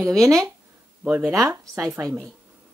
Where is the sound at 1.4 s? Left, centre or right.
Right.